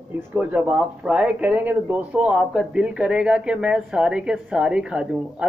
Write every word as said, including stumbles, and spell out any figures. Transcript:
इसको जब आप फ्राई करेंगे तो दोस्तों आपका दिल करेगा कि मैं सारे के सारे खा जाऊं।